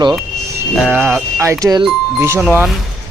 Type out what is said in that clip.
Itel vision 1।